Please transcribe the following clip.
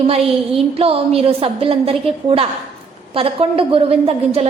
మరి ఇంట్లో మీరు సభ్యులందరికీ కూడా 11 గురువింద గింజలు.